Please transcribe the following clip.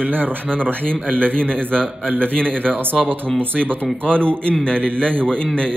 الله الرحمن الرحيم. الذين إذا أصابتهم مصيبة قالوا إنا لله وإنا.